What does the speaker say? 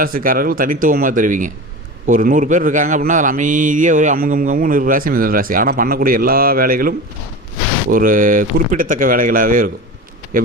ராசிக்காரர்கள் தனித்துவமாக தெரிவிங்க. ஒரு 100 பேர் இருக்காங்க அப்படின்னா அதில் அமைதியாக ஒரு அமுங்கமுங்கமுன்னு இருக்கிற ராசி மிதுன ராசி. ஆனால் பண்ணக்கூடிய எல்லா வேலைகளும் ஒரு குறிப்பிடத்தக்க வேலைகளாகவே இருக்கும்.